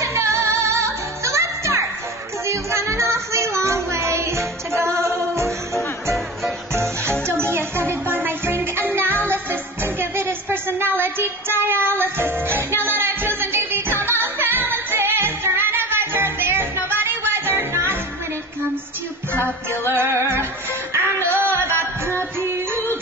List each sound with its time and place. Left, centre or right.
0.0 s music: right
2.4 s a sound: right
6.7 s music: right
19.3 s music: left
19.9 s music: right